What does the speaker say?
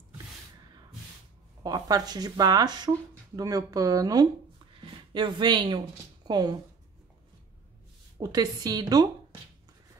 Ó, a parte de baixo do meu pano, eu venho com o tecido.